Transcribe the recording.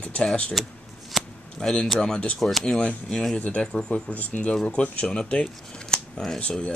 Catastor. I didn't draw my Discord. Anyway, here's the deck real quick. We're just gonna go real quick, show an update. Alright, so yeah,